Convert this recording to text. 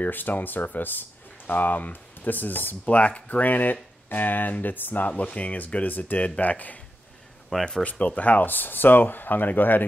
Stone surface. This is black granite, and it's not looking as good as it did back when I first built the house. So I'm going to go ahead and